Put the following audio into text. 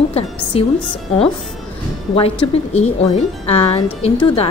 Capsules of vitamin E oil, and into that.